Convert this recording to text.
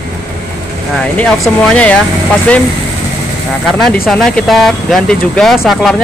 Nah, ini off semuanya ya, Pas Fim. Nah, karena di sana kita ganti juga saklarnya.